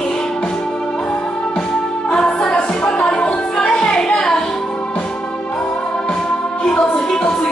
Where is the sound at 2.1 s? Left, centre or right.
Centre.